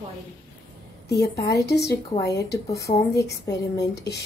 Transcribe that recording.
The apparatus required to perform the experiment is